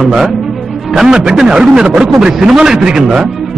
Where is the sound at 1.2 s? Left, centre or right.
Centre.